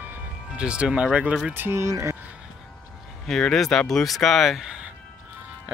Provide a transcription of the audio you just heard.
Just doing my regular routine. And here it is, that blue sky.